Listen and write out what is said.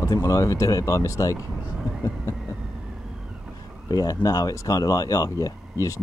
I didn't want to overdo it by mistake. But yeah, now it's kind of like, oh yeah, you just